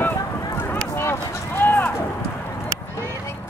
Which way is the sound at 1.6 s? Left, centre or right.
Left.